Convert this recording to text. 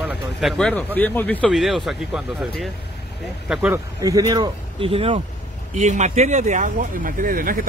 De acuerdo, sí, hemos visto videos aquí cuando se... Así es, sí. De acuerdo. Ingeniero, y en materia de agua, en materia de drenaje,